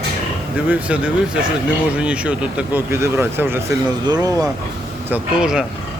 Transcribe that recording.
Дивився, дивився, щось не можу нічого тут такого підібрати. Ця вже сильно здорова, ця теж.